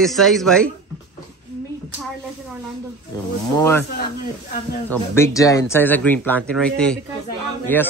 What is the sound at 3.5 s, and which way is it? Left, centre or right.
Speech, centre.